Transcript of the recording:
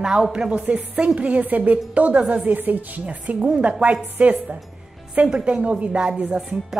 Canal para você sempre receber todas as receitinhas. Segunda, quarta e sexta, sempre tem novidades assim para